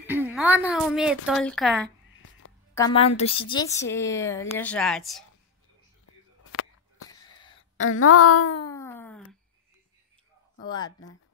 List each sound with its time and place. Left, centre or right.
0.0 s a woman's voice: centre
2.7 s a woman's voice: centre
6.0 s a sound: left
7.1 s a sound: centre
7.8 s a woman's voice: left
8.6 s wail: centre